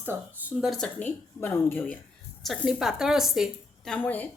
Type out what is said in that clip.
सुंदर चटणी बनवून घेऊया. चटणी पातळ असते त्यामुळे.